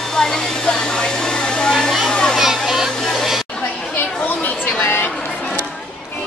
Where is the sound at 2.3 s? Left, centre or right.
Centre.